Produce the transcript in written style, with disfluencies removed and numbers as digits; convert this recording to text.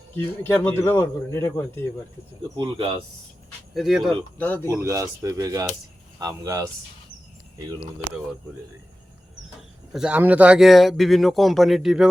কি কের মধ্যে ব্যবহার করেন এটা কোন এবার কিছু? ফুল গাছ। এদিকে তো দাদার দিকে। ফুল গাছ, পেঁপে গাছ, আম গাছ, এগুলোর মধ্যে ব্যবহার করি আর কি। আচ্ছা, আপনি তো আগে বিভিন্ন কোম্পানির।